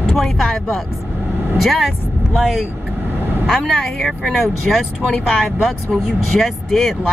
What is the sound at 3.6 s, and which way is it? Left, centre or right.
Speech, centre.